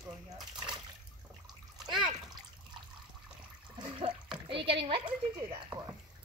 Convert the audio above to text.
Going up. Are you getting wet? What did you do that for?